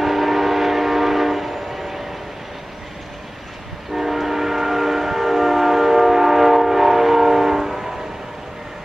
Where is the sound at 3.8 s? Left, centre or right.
Centre.